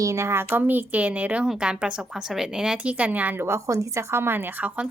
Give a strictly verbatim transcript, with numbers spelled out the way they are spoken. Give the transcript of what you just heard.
นะคะ ก็มีเกณฑ์ในเรื่องของการประสบความสำเร็จในหน้าที่การงาน หรือว่าคนที่จะเข้ามาเนี่ยเขาค่อน